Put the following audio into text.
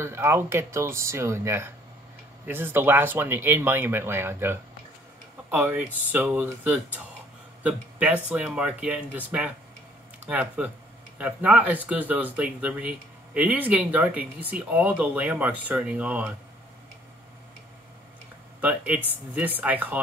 I'll get those soon. This is the last one in Monument Land. Alright, so the best landmark yet in this map, not as good as those Lake Liberty. It is getting dark and you see all the landmarks turning on. But it's this iconic.